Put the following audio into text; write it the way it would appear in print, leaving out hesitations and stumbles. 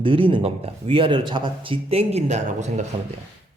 늘리는 겁니다. 위아래로 잡아 뒤땡긴다라고 생각하면 돼요.